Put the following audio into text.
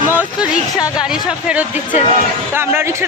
সমস্ত রিক্সা গাড়ি সব ফেরত দিচ্ছে, তো আমরা রিক্সা।